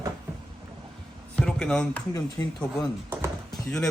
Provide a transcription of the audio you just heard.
새롭게 나온 충전 체인톱은 기존에